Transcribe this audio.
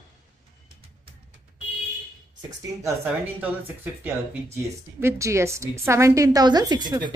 17,650 ಆಗುತ್ತೆ with GST. With GST 17,650.